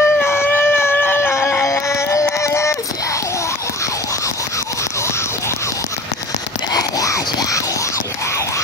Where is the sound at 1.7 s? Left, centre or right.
Left.